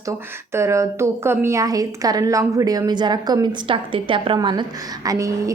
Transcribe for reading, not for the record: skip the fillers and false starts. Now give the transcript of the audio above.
असतो, तर तो कमी आहे, कारण लाँग व्हिडिओ मी जरा कमीच टाकते त्या प्रमाणात. आणि.